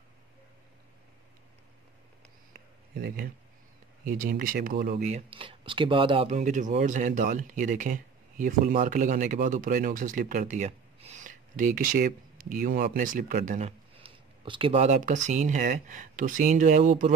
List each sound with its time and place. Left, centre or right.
3.0 s speech: right